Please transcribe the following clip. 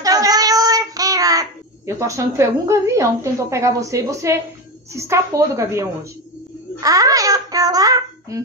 Eu tô achando que foi algum gavião que tentou pegar você e você se escapou do gavião hoje.